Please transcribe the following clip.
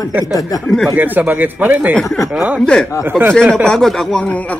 Bagets sa bagets pa rin eh. No? Hindi. Pag siya napagod, ako ang